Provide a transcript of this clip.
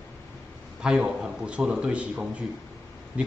它有很不错的对齐工具。你。